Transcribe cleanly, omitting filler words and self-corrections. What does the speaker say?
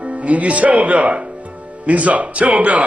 你千万不要来，明社，千万不要来。